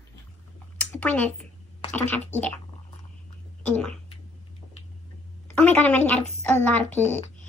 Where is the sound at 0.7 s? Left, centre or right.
Centre.